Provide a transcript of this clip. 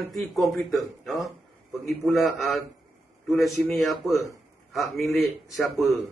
Komputer. No? Pergi pula tulis sini apa? Hak milik siapa?